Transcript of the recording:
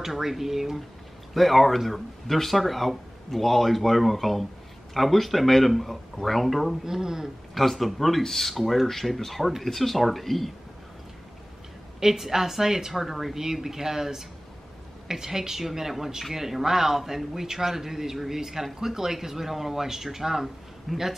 To review. They are, and they're sucker out lollies, whatever you want to call them. I wish they made them rounder because the really square shape is hard. It's just hard to eat. I say it's hard to review because it takes you a minute once you get it in your mouth, and we try to do these reviews kind of quickly because we don't want to waste your time. That's